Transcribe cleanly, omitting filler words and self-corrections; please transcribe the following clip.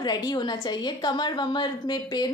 Ready होना चाहिए। कमर वमर में पेन।